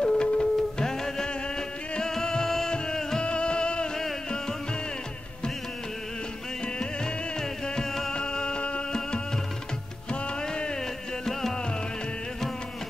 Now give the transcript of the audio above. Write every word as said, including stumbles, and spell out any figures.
रह रह के आ रहा है गमे दिल में ये ख़याल, हाय जलाए हम।